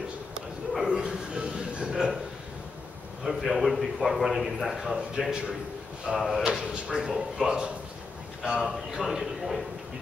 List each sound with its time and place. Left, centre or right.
0.8 s a sound: centre
3.3 s a man's voice: centre
6.1 s a man's voice: centre
6.7 s a man's voice: centre